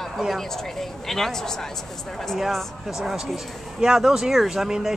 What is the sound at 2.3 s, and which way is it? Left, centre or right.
A woman's voice, centre.